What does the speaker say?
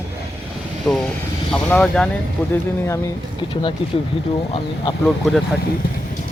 তো আপনারা জানেন, প্রতিদিনই আমি কিছু না কিছু ভিডিও আমি আপলোড করে থাকি।